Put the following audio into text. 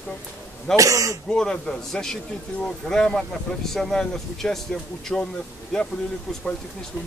На уровне города защитить его грамотно, профессионально, с участием учёных. Я привлеку с политехнического.